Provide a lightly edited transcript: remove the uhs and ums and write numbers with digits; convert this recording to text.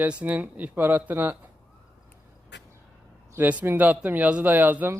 Belediyesi'nin ihbar hattına resmini de attım, yazı da yazdım.